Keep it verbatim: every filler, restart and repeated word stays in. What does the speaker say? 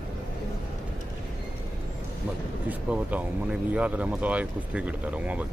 मैं किस पर बताऊँ, मैंने भी याद रहा, मैं तो आए कुश्ती गिरता रहूँगा भाई।